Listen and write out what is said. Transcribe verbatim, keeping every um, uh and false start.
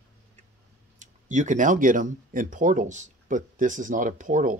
You can now get them in portals, but this is not a portal.